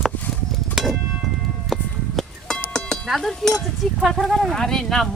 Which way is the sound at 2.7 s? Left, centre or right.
Centre.